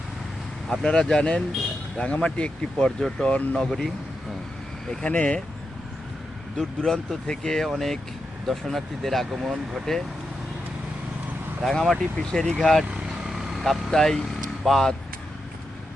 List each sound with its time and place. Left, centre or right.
0.7 s speech: centre
5.0 s speech: left
6.6 s speech: centre
9.3 s speech: centre
11.6 s speech: centre
13.2 s vehicle: centre
13.7 s speech: centre